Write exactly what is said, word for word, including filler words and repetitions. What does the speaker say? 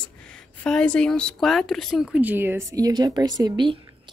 Faz aí uns quatro, cinco dias e eu já percebi.